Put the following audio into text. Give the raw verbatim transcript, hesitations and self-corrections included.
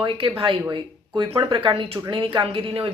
હોય કે ભાઈ હોય, કોઈ પણ પ્રકારની ચૂંટણીની કામગીરીને હોય.